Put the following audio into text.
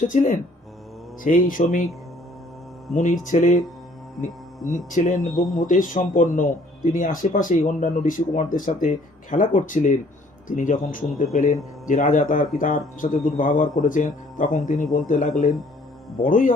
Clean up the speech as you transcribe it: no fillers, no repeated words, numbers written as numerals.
বসেছিলেন। সেই শমীক মুনির ছেলে ছিলেন ব্রহ্মতেজ সম্পন্ন। তিনি আশেপাশেই অন্যান্য ঋষিকুমারদের সাথে খেলা করছিলেন। তিনি যখন শুনতে পেলেন যে রাজা তার পিতার সাথে দুর্ব্যবহার করেছেন, তখন তিনি বলতে লাগলেন, বড়ই